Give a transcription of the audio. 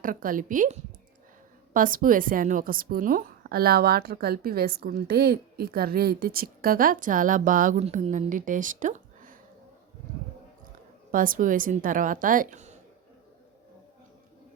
Water కలిపి పసుపు వేసాను ఒక స్పూను. అలా వాటర్ కలిపి వేసుకుంటే ఈ కర్రీ అయితే చిక్కగా చాలా బాగుంటుందండి టేస్ట్. పసుపు వేసిన తర్వాత.